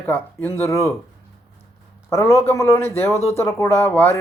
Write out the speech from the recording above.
యుందురు. పరలోకములోని దేవదూతలు కూడా వారి.